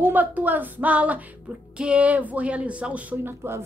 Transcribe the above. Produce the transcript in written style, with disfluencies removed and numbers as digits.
Arruma tuas malas, porque eu vou realizar o sonho na tua